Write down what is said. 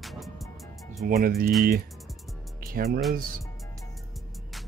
This is one of the cameras.